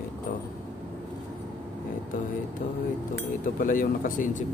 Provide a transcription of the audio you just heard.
Ito. Ito pala yung naka-CNC.